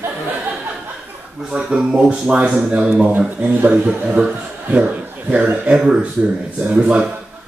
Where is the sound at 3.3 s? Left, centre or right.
Right.